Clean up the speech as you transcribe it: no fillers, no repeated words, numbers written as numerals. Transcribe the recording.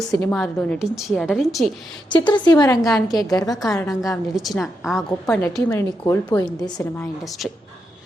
సినిమాల్లో నటించి అలరించి చిత్రసీమ రంగానికే గర్వకారణంగా నిలిచిన ఆ గొప్ప నటీమణిని కోల్పోయింది సినిమా ఇండస్ట్రీ.